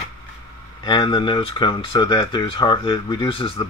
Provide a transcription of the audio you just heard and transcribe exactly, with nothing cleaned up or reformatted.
and the nose cone so that there's hard, it reduces the